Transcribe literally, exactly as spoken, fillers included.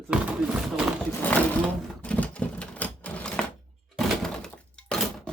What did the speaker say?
Coś tutaj zostało ciekawego.